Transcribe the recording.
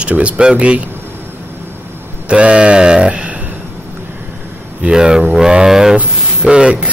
To his bogey. There. You're all fixed.